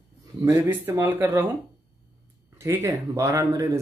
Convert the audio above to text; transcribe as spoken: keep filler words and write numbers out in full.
मैं भी इस्तेमाल कर रहा हूँ, ठीक है। बहरहाल मेरे।